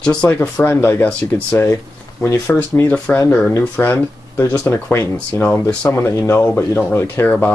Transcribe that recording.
Just like a friend, I guess you could say. When you first meet a friend or a new friend, they're just an acquaintance, you know, there's someone that you know but you don't really care about.